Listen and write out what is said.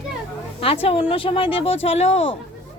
আচ্ছা, অন্য সময় দেবো, চলো।